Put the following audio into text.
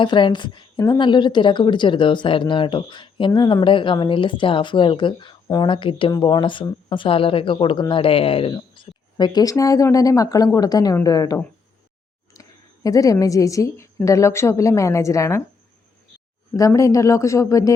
Hi friends, ഇന്ന് നല്ലൊരു തിരക്ക് പിടിച്ചൊരു ദിവസമായിരുന്നു കേട്ടോ. ഇന്ന് നമ്മുടെ കമ്പനിയിലെ സ്റ്റാഫുകൾക്ക് ഓണക്കിറ്റും ബോണസും സാലറിയൊക്കെ കൊടുക്കുന്ന ഡേ ആയിരുന്നു. വെക്കേഷൻ ആയതുകൊണ്ട് തന്നെ മക്കളും കൂടെ തന്നെ ഉണ്ട് കേട്ടോ. ഇത് രമ്യ ചേച്ചി, ഇന്റർലോക്ക് ഷോപ്പിലെ മാനേജറാണ്. ഇത് നമ്മുടെ ഇന്റർലോക്ക് ഷോപ്പിന്റെ.